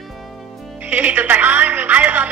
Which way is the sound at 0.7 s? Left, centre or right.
Right.